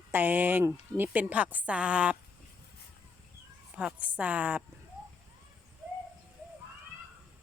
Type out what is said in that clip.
แตง นี่เป็นผักสาบ ผักสาบ